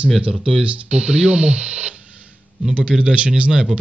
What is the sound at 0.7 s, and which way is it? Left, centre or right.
Speech, right.